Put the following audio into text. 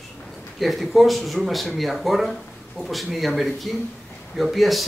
Και ευτυχώς ζούμε σε μια χώρα όπως είναι η Αμερική, η οποία